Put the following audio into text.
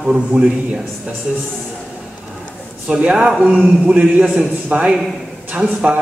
Por Bulerías. Das ist Soleá und Bulerías sind zwei tanzbare.